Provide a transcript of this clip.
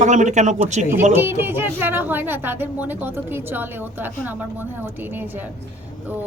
পাগলামিটা কেন করছে একটু বলো। টিনেজার যারা হয় না, তাদের মনে কত কি চলে। ও তো এখন আমার মনে হয় ও টিনেজার, তো।